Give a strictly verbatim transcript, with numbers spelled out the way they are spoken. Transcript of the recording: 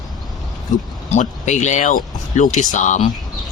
หมดไปอีกแล้ว ลูกที่สาม